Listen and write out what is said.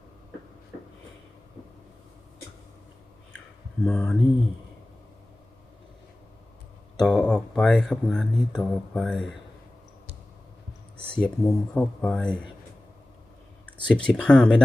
มานี่ ต่อออกไปครับงานนี้ต่อออกไป เสียบมุมเข้าไป 10 15 ไม่ได้